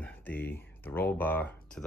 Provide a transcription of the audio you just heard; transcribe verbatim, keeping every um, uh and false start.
The, the roll bar to the